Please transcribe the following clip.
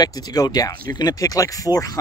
Expect it to go down. You're going to pick like 400.